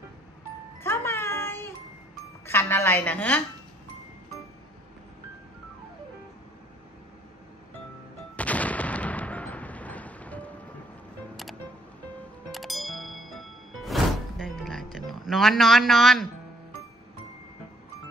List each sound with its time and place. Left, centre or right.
0.8 s a sound: centre
2.4 s a woman's voice: centre
8.4 s artillery fire: centre
12.4 s music: centre